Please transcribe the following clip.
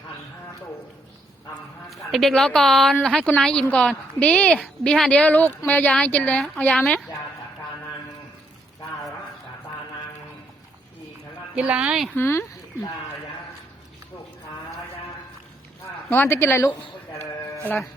เด็กๆรอก่อนให้คุณนายอิ่มก่อน บีบีหาเดี๋ยวลูกไม่เอายาให้กินเลย เอายาไหม กินอะไรหืม น้องวันจะกินอะไรลูก อะไร